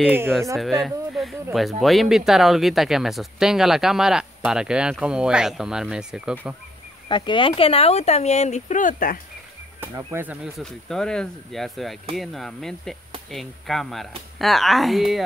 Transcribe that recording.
Rico se ve. Duro, duro. Pues voy a invitar a Olguita que me sostenga la cámara para que vean cómo voy a tomarme ese coco. Para que vean que Nau también disfruta. Bueno, pues amigos suscriptores, ya estoy aquí nuevamente en cámara. Ay. Y